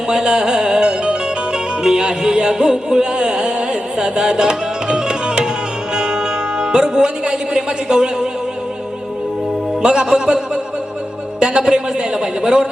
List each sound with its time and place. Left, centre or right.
0.1 s music: centre
9.8 s a man's voice: centre